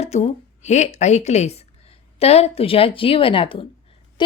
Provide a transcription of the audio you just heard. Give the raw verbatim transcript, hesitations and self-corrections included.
तू हे ऐकलेस तर तुझ्या जीवनातून. ते.